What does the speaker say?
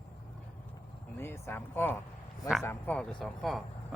ตรงนี้สามข้อไว้สามข้อหรือสองข้อ